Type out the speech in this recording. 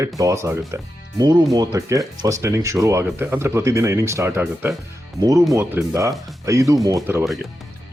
Toss ಆಗುತ್ತೆ. 3:30ಕ್ಕೆ first inning ಶುರು ಆಗುತ್ತೆ. ಅಂದ್ರೆ ಪ್ರತಿದಿನ ಇನ್ನಿಂಗ್ ಸ್ಟಾರ್ಟ್ ಆಗುತ್ತೆ 3:30ರಿಂದ 5:30ರವರೆಗೆ.